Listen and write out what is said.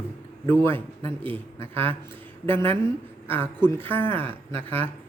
ด้วยนั่นเองนะคะ ดังนั้น คุณค่านะคะ